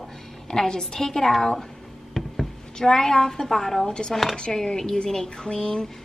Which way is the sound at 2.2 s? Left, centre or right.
Centre.